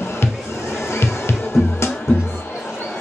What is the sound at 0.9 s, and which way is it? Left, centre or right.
Music, left.